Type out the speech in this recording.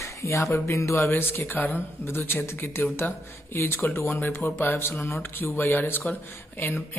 यहाँ पर बिंदु आवेश के कारण विद्युत क्षेत्र की तीव्रता E equal to 1/4 pi epsilon naught Q by R square N।